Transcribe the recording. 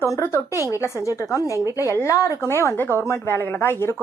தொன்று தொட்டு எங்கள் வீட்டில் செஞ்சுட்டு இருக்கோம். எங்கள் வீட்டில் எல்லாருக்குமே வந்து கவர்மெண்ட் வேலைகளை தான் இருக்கும்.